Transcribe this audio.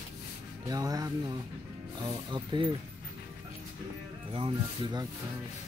They don't have no up here. But I don't know if you like those.